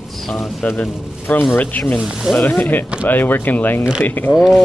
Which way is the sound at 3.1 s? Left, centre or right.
Left.